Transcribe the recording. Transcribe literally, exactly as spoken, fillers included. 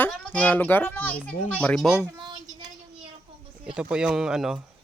Nga lugar? Maribong. Maribong. Ito po yung ano,